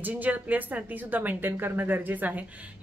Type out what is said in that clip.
जी आपली असते ना, ती सुद्धा मेंटेन करणं गरजेचं आहे.